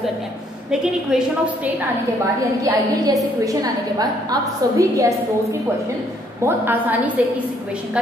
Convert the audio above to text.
करते हैं। लेकिन equation of state आने के बाद, यानी कि ideal gas equation आने के बाद, आप सभी गैस लॉज के क्वेश्चन बहुत आसानी से इस इक्वेशन का।